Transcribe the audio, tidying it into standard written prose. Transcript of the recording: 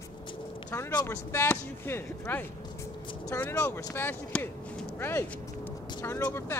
Turn it over as fast as you can. Right. Turn it over as fast as you can. Right. Turn it over fast.